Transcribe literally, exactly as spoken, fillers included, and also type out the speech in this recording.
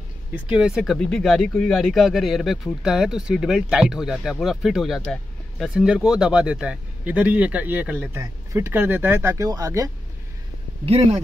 इसकी वजह से कभी भी गाड़ी कोई गाड़ी का अगर एयरबैग फूटता है तो seat belt tight हो जाता है, पूरा फिट हो जाता है, पैसेंजर को दबा देता है, इधर ही ये कर, ये कर लेता है, फिट कर देता है ताकि वो आगे गिर ना जाए।